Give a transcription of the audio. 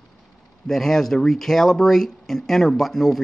that has the recalibrate and enter button over